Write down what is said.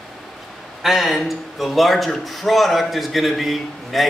And the larger product is going to be negative.